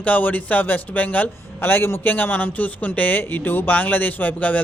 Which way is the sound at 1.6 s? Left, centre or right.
Left.